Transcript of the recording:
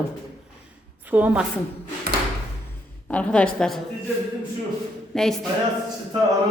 Soğumasın. Arkadaşlar. Hatice, bizim şu Ne istiyorsun? Hayat çıta.